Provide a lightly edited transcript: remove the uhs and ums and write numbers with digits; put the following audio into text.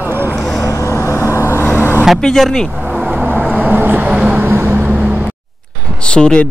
Happy journey. Surya.